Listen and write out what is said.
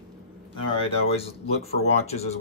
All right, I always look for watches as